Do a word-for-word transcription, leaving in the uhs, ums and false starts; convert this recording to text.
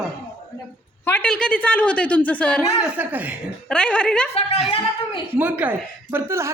Hotel कधी चालू होतंय तुमचं सर? उद्या सकाळी. रविवारी ना? मग काय बरं तुला.